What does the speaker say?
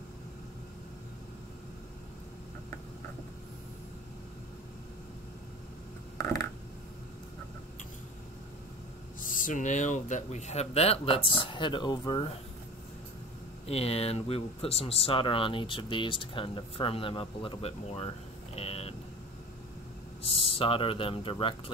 So now that we have that, let's head over and we will put some solder on each of these to kind of firm them up a little bit more and solder them directly.